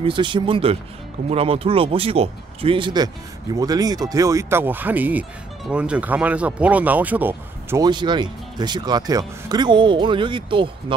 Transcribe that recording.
있으신 분들 건물 한번 둘러보시고 주인 세대 리모델링이 또 되어 있다고 하니 그런 점 감안해서 보러 나오셔도 좋은 시간이 되실 것 같아요. 그리고 오늘 여기 또